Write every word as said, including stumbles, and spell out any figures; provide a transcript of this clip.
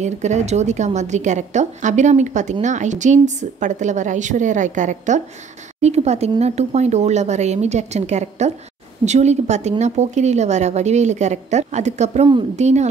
இருக்கிற ஜோதிகா மாதிரி கேரக்டர். அபிராமிக்கு பார்த்தீங்கன்னா ஜீன்ஸ் படத்தில் வர ஐஸ்வர்யா ராய் கேரக்டர். ஸ்ரீக்கு பார்த்தீங்கன்னா டூ பாயிண்ட் ஓவில் வர Amy Jackson character. ஜூலிக்கு பார்த்தீங்கன்னா போக்கிரியில் வர வடிவேலு கேரக்டர். அதுக்கப்புறம் தீனா.